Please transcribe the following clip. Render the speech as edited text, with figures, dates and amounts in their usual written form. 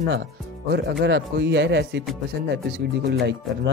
और अगर आपको यह रेसिपी पसंद आए तो इस वीडियो को लाइक करना।